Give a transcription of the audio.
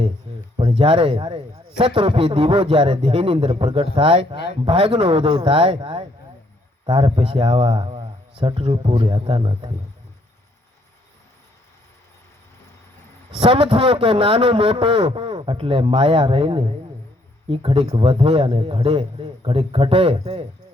પણ જ્યારે સતરૂપી દીવો જ્યારે દેહની અંદર પ્રગટ થાય, ભાગનો ઉદય થાય, તારે પછી આવા સટરૂપો રહેતા નથી. સમથિયો કે નાનું મોટું એટલે માયા રહીને એ ઘડીક વધે અને ઘડે, ઘડીક ઘટે.